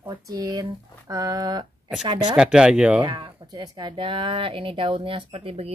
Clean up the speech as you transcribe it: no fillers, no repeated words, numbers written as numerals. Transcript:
Kocin Escada. Escada iki ya. Ya, kocin Escada. Ini daunnya seperti begini.